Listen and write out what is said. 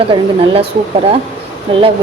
உருளைக்கிழங்கு நல்லா சூப்பராக நல்லா.